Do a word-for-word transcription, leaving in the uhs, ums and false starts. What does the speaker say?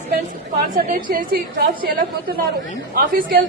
Concentrate చేసి job చేయలేకపోతున్నారు. ఆఫీస్కి.